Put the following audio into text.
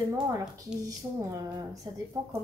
Alors qu'ils y sont, ça dépend comment.